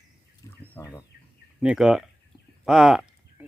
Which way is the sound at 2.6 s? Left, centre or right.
Centre.